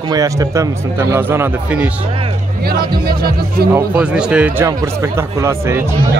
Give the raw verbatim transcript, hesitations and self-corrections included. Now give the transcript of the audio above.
Cum îi așteptăm, suntem la zona de finish. Au fost niște jump-uri spectaculoase aici.